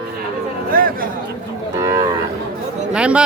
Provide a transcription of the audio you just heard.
নাইম ভাই।